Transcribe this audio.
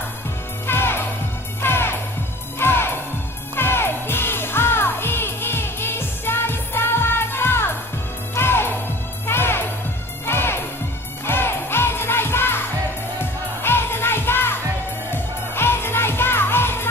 Hey Hey Hey Hey DOEE 一緒に騒ごう。 Hey Hey Hey Hey ええじゃないか、ええじゃないか、ええじゃないか、ええじゃ。